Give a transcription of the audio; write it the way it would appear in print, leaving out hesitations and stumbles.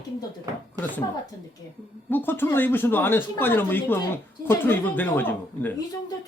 느낌도 들어. 그렇습니다. 치마 같은 느낌. 뭐 코트로 입으셔도 안에 속바지나 뭐 치마 같은 느낌. 입고 하면 코트로 진짜 요 입어도 되는 거지 뭐. 네. 이 정도.